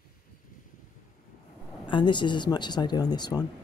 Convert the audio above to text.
And this is as much as I do on this one.